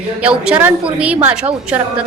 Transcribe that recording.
या उपचारांपूर्वी माझ्या उच्च रक्त